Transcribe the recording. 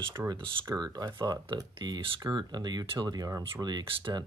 Destroyed the skirt. I thought that the skirt and the utility arms were the extent.